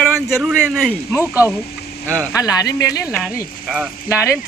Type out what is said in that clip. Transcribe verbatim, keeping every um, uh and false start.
કરવાની જરૂર એ નહીં. હું કહું, હા. આ લારી મેલી ને લારી હા. લારી.